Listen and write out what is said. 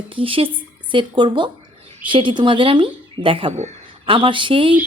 কিসে সেট করব সেটি তোমাদের আমি দেখাবো। আমার সেই।